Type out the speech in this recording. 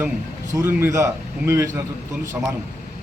సూర్యుని మీద ఉమ్మి వేసినతో సమానం.